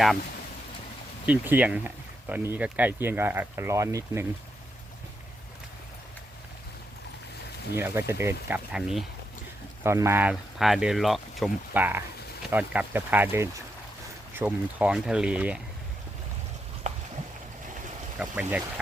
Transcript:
าม เที่ยงเที่ยงๆฮะตอนนี้ก็ใกล้เที่ยงก็อาจจะร้อนนิดนึง นี่เราก็จะเดินกลับทางนี้ ตอนมาพาเดินเลาะชมป่า ตอนกลับจะพาเดิน ชมท้องทะเล กับบรรยากาศ